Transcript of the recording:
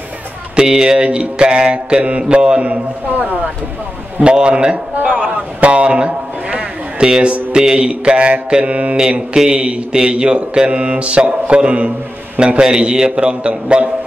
ទាយិកាកិនបនបនណាបនណាទាយិកាកិននាងគីទាយកកិនសុគុណនិងភរិយាព្រមទាំងបុត្រ។